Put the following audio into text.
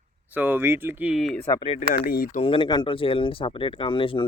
So వీటికి సపరేట్గా అంటే ఈ తుంగని కంట్రోల్ చేయాలంటే సపరేట్ కాంబినేషన్.